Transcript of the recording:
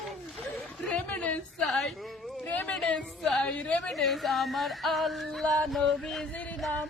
Remittance চাই, remittance চাই, remittance. আমার আল্লাহ নবীজির নাম।